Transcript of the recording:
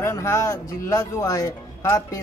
कारण हा जिल्हा जो आहे हा.